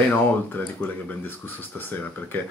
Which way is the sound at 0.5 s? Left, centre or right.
Left.